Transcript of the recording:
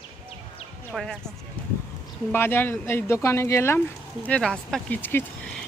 পরে আসছি। বাজার এই দোকানে গেলাম, যে রাস্তা কিচকিচ।